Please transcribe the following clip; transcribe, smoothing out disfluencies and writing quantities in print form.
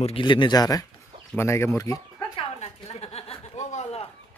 मुर्गी लेने जा रहा है, बनाएगा मुर्गी।